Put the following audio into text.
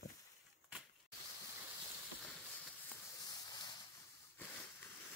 (no speech)